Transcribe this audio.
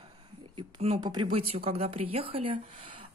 Ну, по прибытию, когда приехали.